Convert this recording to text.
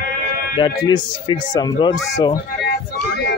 They at least fix some roads, so.